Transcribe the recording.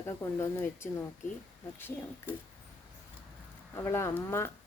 കൊണ്ടുവന്ന് വെച്ച് നോക്കി. പക്ഷേ അവളെ അമ്മ.